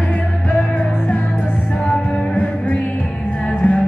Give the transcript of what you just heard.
Hear the birds and the summer breeze. I drive.